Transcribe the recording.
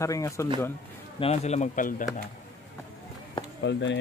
Hari nga sundon, kailangan sila magpalda na. Palda.